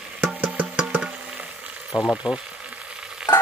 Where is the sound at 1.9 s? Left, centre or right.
Left.